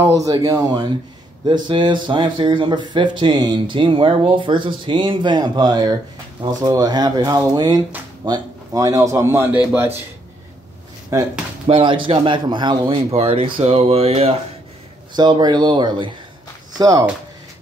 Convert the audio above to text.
How's it going? This is Science Series number 15, Team Werewolf versus Team Vampire. Also, a happy Halloween. Well, I know it's on Monday, but I just got back from a Halloween party, so yeah, celebrate a little early. So,